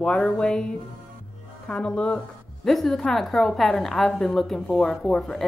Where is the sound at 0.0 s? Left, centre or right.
Centre.